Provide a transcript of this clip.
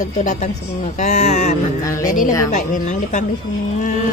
Tentu datang semua kan. Jadi lebih baik memang dipanggil semua.